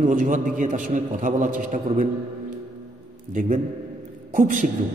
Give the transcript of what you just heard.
অজুহাত দেখিয়ে তার সঙ্গে কথা বলার চেষ্টা করবেন, দেখবেন খুব শীঘ্র।